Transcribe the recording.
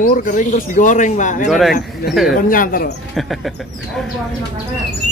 Kering terus digoreng, Pak. Digoreng. Jadi renyah ntar, Pak.